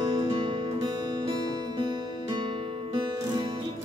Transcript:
(no speech)